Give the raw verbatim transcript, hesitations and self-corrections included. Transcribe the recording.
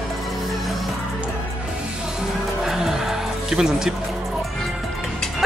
Gib uns einen Tipp.